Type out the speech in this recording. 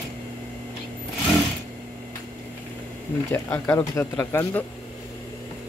Ya, acá lo que está atracando.